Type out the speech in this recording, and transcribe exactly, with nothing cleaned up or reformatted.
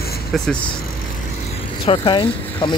This is Turkine coming.